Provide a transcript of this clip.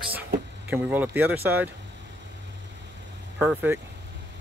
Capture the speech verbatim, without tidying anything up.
Can we roll up the other side? Perfect.